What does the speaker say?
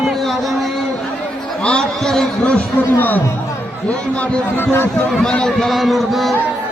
আগামী 8 তারিখ বৃহস্পতিবার এই মাঠে দ্বিতীয় সেমিফাইনাল খেলায় লড়বে।